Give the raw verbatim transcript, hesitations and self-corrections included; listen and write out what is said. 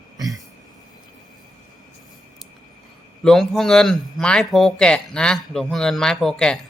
หลวงพ่อเงินไม้โพแกะนะ หลวงพ่อเงินไม้โพแกะ